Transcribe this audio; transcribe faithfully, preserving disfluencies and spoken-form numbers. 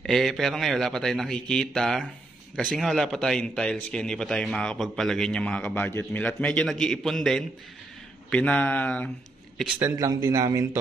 Eh, pero ngayon wala pa tayong nakikita. Kasi nga wala pa tayong tiles, kaya hindi pa tayo makakapagpalagay niya mga kabudget meal. At medyo nag-iipon din. Pina-extend lang din namin to.